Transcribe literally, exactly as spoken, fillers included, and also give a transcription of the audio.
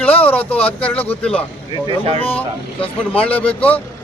ಅವ್ರ ಅಥವಾ ಅಧಿಕಾರಿಗಳ ಗೊತ್ತಿಲ್ಲ. ಅವರೆಲ್ಲರೂ ಸಸ್ಪೆಂಡ್ ಮಾಡಲೇಬೇಕು.